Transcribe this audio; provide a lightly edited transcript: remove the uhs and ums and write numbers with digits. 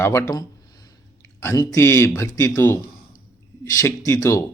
రావటం, అంతే భక్తితో శక్తితో.